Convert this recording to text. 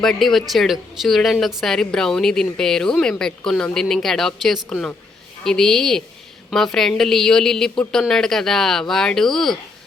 బడ్డీ వచ్చాడు చూడండి ఒకసారి. బ్రౌనీ దీని పేరు, మేము పెట్టుకున్నాం దీన్ని, ఇంకా అడాప్ట్ చేసుకున్నాం. ఇది మా friend Leo lily పుట్టు ఉన్నాడు కదా, వాడు.